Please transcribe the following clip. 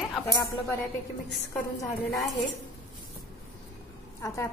आता आपलं बऱ्यापैकी मिक्स करून झालेलं आहे. आता.